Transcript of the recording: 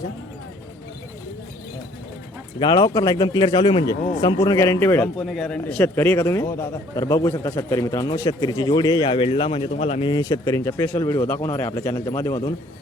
गाळा करला एकदम क्लिअर चालू आहे म्हणजे? हो. संपूर्ण गॅरंटी भेटेल? संपूर्ण गॅरंटी. शेतकरी आहे का तुम्ही? हो दादा. तर बघू शकता शेतकरी मित्रांनो, शेतकरीची जोडी आहे. या वेळेला म्हणजे तुम्हाला मी शेतकऱ्यांच्या स्पेशल व्हिडिओ दाखवणार आहे आपल्या चॅनलच्या माध्यमातून.